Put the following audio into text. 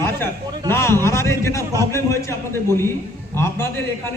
আচ্ছা না, আরআরের যেটা প্রবলেম হয়েছে আপনাদের বলি, আপনাদের এখানে।